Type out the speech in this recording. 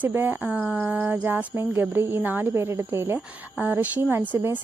Jasmine, Gabri ഈ 4 പേരെടുത്തതിൽ ഋഷിയും അൻസിബയും.